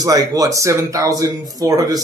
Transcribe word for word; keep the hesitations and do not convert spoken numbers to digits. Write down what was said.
Like what, seven thousand four hundred.